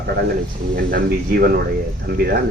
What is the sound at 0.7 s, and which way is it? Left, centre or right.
Speech, right.